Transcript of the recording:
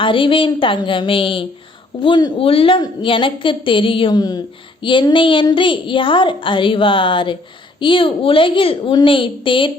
அறிவேன் தங்கமே. உன் உள்ளம் எனக்கு தெரியும். என்னையன்றி யார் அறிவார்? இவ்வுலகில் உன்னை.